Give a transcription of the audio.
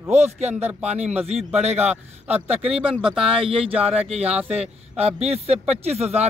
रोज़ के अंदर पानी मज़ीद बढ़ेगा। तकरीबन बताया यही जा रहा है कि यहाँ से 20 से 25 हज़ार।